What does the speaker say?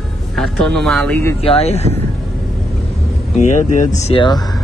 Já tô numa liga aqui, olha. Meu Deus do céu.